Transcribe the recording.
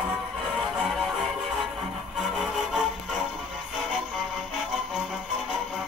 (no speech)